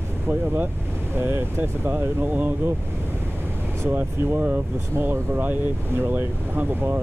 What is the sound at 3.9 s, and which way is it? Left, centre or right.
Speech, right.